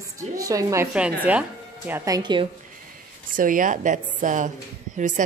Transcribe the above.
Showing my friends, yeah? Yeah, thank you. So yeah, that's reception.